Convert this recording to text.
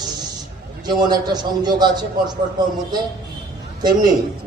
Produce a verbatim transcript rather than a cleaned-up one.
যেমন একটা সংযোগ আছে পরস্পর মধ্যে, তেমনি।